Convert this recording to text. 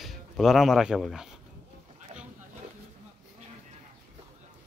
Bular ham baraka bo'lgan.